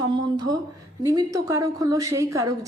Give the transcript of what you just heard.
সম্বন্ধ। নিমিত্ত কারক হলো সেই কারক।